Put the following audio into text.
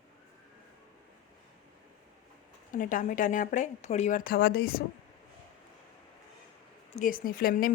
અને ટામેટાને આપણે થોડીવાર થવા દઈશું. ગેસની ફ્લેમને.